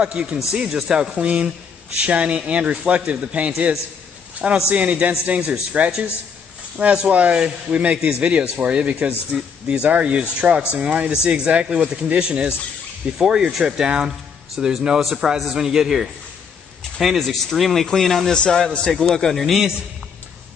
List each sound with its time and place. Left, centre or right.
0.0 s speech: right
7.0 s speech: right; by 18.3 s centre
18.3 s speech: centre
18.9 s speech: centre